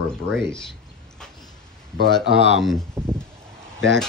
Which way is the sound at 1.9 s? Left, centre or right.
Right.